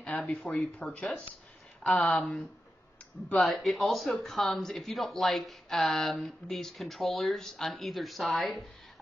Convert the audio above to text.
before you purchase. But it also comes, if you don't like these controllers on either side,